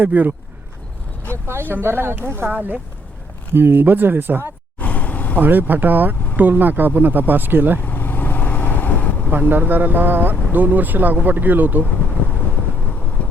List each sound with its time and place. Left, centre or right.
0.0 s speech: right
1.7 s speech: right
4.8 s a sound: left
5.4 s speech: right
7.8 s vehicle: left
9.5 s speech: right